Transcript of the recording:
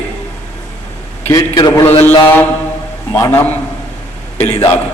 கேட்கிற பொழுதெல்லாம் மனம் எளிதாகும்.